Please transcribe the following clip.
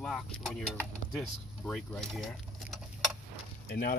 Lock on your disc brake right here. And now